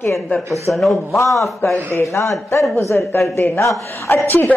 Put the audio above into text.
के अंदर को सुनो, माफ कर देना, दरगुजर कर देना, अच्छी।